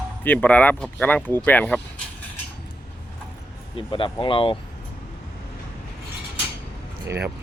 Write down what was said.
ทีมประดับครับกำลังปูแป้นครับ ทีมประดับของเรา นี่นะครับ